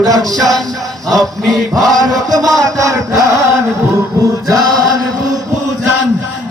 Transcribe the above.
Production, আপনি ভারত মাতার প্রাণ, বুবু জান, বুবু জান।